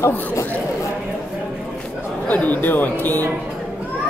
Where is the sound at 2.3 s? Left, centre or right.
Left.